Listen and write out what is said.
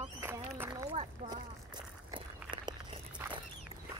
Down and all that bark.